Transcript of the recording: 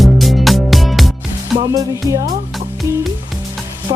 Mum over here cooking.